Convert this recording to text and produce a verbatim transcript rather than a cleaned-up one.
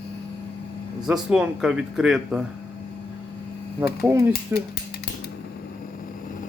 Заслонка відкрита на повністю.